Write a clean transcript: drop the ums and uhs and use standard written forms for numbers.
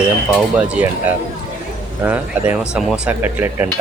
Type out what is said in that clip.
ఇదేం పావు బాజీ అంట, అదేమో సమోసా కట్లెట్ అంట.